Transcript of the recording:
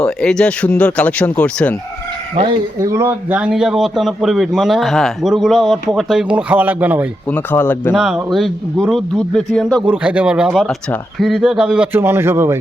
এই যে সুন্দর কালেকশন করছেন ভাই, এগুলো যা নিয়ে যাবে অত্যান পরিবেশ, মানে গরুগুলো ওর পকেট থেকে কোনো খাওয়া লাগবে না ভাই। কোনো খাওয়া লাগবে না? না, ওই গরু দুধ বেশি আনতে গরু খাইতে পারবে, আবার ফ্রিতে গাভী বাচ্চা মানুষ হবে ভাই।